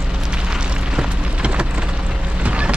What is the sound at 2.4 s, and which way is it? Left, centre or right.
Vehicle, right.